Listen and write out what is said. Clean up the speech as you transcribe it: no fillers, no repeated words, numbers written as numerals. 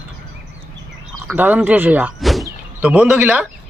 দারুণ টেস্ট। তো বন্ধুগিলা।